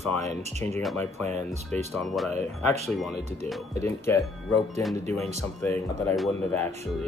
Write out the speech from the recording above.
Fine, changing up my plans based on what I actually wanted to do. I didn't get roped into doing something that I wouldn't have actually.